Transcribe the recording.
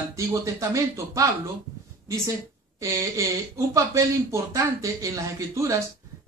Antiguo Testamento. Pablo dice, un papel importante en las Escrituras.